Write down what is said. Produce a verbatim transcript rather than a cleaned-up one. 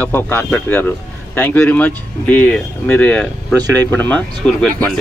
Of corporator గారు. Thank you very much. Be మీరు proceed అయిపోండి అమ్మా, స్కూల్కి వెళ్ళిపోండి.